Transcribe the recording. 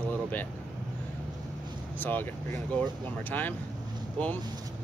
A little bit. So we're gonna go one more time. Boom.